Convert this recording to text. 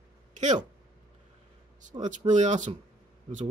Kale. So that's really awesome. It was a